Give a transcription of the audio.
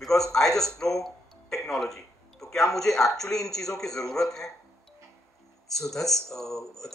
Because I just know technology. तो क्या मुझे एक्चुअली इन चीज़ों की ज़रूरत है? So that's